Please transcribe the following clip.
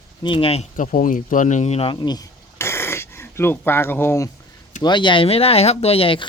นี่ไงกระพงอีกตัวหนึ่งพี่น้องนี่ ลูกปลากระพง ตัวใหญ่ไม่ได้ครับ ตัวใหญ่